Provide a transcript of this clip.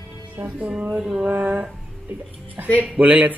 Satu, dua, tiga. Sip. Boleh lihat.